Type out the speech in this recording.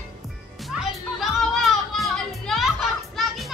Allah, kawawa! Allah! Lagi.